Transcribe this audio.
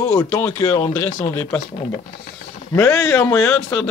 Autant que Andrés n'en dépasse pas en bas. Mais il y a moyen de faire.